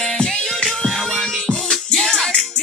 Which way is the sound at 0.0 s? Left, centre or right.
Centre.